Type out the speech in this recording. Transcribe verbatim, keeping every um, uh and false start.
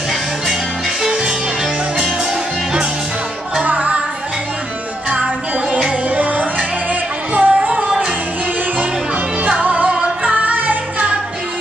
我是大湖的狐狸，坐在。